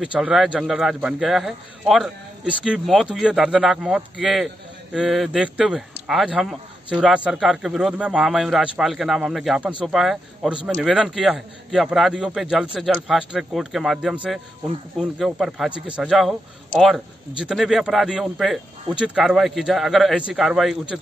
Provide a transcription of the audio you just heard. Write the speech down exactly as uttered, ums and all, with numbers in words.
चल रहा है, जंगल राज बन गया है और इसकी मौत हुई है, दर्दनाक मौत के देखते हुए आज हम शिवराज सरकार के विरोध में महामहिम राज्यपाल के नाम हमने ज्ञापन सौंपा है और उसमें निवेदन किया है कि अपराधियों पे जल्द से जल्द fast track court के माध्यम से उन उनके ऊपर फांसी की सजा हो और जितने भी अपराधी हैं उन पे उचित कार्रवाई की जाए। अगर ऐसी कार्रवाई उचित।